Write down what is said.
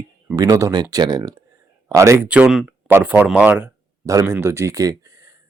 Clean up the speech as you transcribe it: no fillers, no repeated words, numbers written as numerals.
বিনোদনের চ্যানেল। আরেকজন পারফর্মার ধর্মেন্দ্রজিকে।